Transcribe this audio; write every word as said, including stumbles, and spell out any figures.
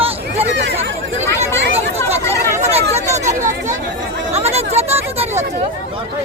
দেরিতে ছাড়ছে, তিরিশটা ট্রেন দেরিতে ছাড়ছে। এবার আমাদের যেতেও দেরি হচ্ছে, আমাদের যেতেও তো দেরি হচ্ছে।